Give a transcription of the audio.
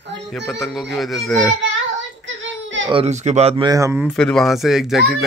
ये पतंगों की वजह से है। और उसके बाद में हम फिर वहाँ से एक जैकेट।